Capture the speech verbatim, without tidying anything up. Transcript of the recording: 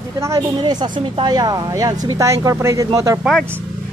Dito na kayo bumili sa Sumitaya. Ayan, Sumitaya Incorporated Motor Parts.